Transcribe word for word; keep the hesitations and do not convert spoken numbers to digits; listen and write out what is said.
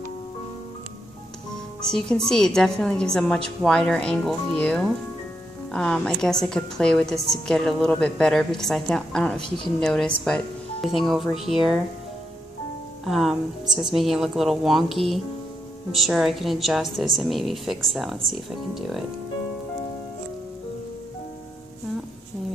So you can see it definitely gives a much wider angle view. Um, I guess I could play with this to get it a little bit better because I think, I don't know if you can notice, but everything over here, um, so it's making it look a little wonky. I'm sure I can adjust this and maybe fix that. Let's see if I can do it. Oh, maybe.